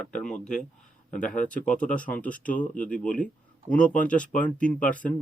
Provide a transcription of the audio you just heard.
8টার মধ্যে দেখা যাচ্ছে কতটা সন্তুষ্ট যদি বলি, 49.3%